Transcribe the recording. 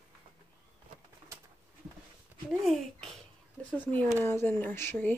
Look, this is me when I was in nursery.